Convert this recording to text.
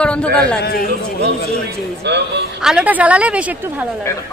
অন্ধকার লাগছে। এই যে এই যে এই যে এই যে আলোটা জ্বালালে বেশ একটু ভালো লাগে।